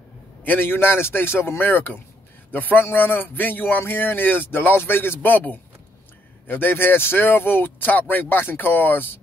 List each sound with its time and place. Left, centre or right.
0.4 s a man's voice: left